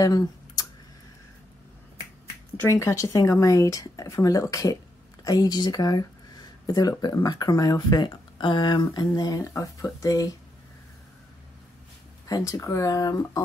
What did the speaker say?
Dreamcatcher thing I made from a little kit ages ago with a little bit of macrame off it, and then I've put the pentagram.